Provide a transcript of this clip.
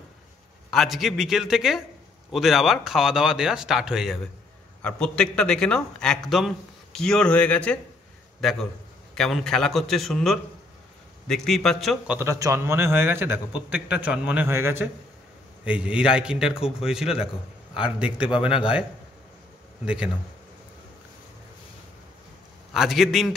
আজকে বিকেল থেকে ওদের আবার খাওয়া দাওয়া দেওয়া স্টার্ট হয়ে যাবে। আর প্রত্যেকটা দেখে নাও একদম কিওর হয়ে গেছে। দেখো কেমন খেলা করছে সুন্দর, দেখতেই পাচ্ছ কতটা চনমনে হয়ে গেছে। দেখো প্রত্যেকটা চনমনে হয়ে গেছে। এই যে এই রাইকিনটার খুব হয়েছিল, দেখো আর দেখতে পাবে না গায়ে, দেখে নাও। আজকের দিন।